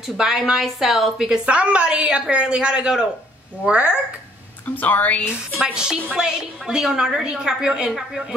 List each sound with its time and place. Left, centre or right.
0.0 s a woman's voice: centre
1.4 s a man's voice: right
4.6 s a woman's voice: left
5.6 s a woman's voice: centre